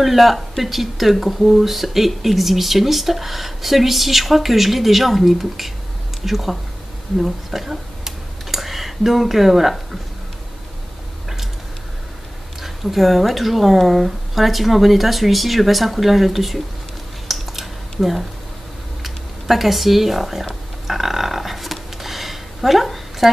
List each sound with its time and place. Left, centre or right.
0.0 s speech: centre
12.6 s speech: centre
17.3 s typing: centre
19.0 s speech: centre
20.8 s a sound: centre